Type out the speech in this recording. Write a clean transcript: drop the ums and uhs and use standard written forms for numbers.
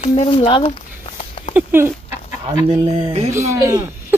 Poner un lado. Ándele.